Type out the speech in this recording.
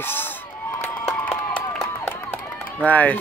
Nice.